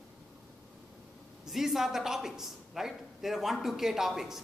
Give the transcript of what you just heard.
Z's are the topics, right? There are 1 to k topics.